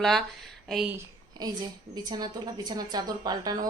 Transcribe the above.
এই যে বিছানা তোলা, বিছানার চাদর পাল্টানো।